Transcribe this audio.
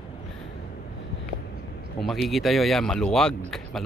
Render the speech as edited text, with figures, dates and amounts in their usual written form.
Kung makikita nyo, yan, maluwag.